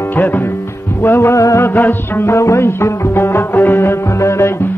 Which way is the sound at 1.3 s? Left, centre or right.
Left.